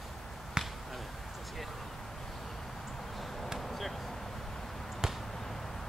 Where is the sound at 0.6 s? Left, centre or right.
Centre.